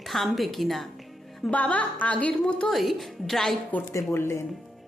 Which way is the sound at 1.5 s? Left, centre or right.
Left.